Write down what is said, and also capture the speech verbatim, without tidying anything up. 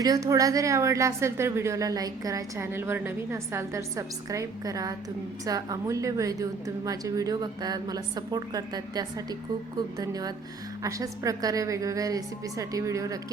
Video थोडा जरी आवडला असेल तर व्हिडिओला लाईक करा. चॅनलवर नवीन असाल तर सबस्क्राईब करा. तुमचा अमूल्य वेळ देऊन तुम्ही माझे व्हिडिओ बघतात, मला सपोर्ट करतात, त्यासाठी खूप खूप धन्यवाद. अशाच प्रकारे वेगवेगळ्या रेसिपीसाठी व्हिडिओ नक्की.